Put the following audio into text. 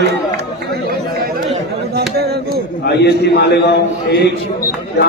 ISC Malegaon 1।